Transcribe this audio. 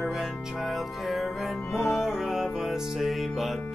And childcare and more of a say, but